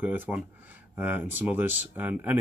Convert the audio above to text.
Earth one, and some others, and any.